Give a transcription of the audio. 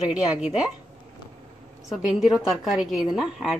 Ready ಆಗಿದೆ. So ಬೆಂದಿರೋ ತರಕಾರಿಗೆ ಇದನ್ನು ಆ್ಯಡ್.